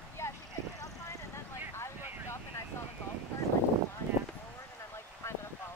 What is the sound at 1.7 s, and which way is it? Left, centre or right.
Vehicle, left.